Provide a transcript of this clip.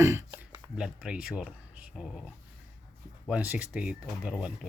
blood pressure. So 168 over 120.